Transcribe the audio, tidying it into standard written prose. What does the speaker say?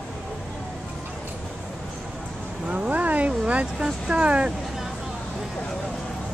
All right, ride's gonna start.